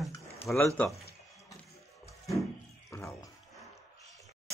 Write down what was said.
ଭଲ ଲାଗୁଛି ତ? ହଉ।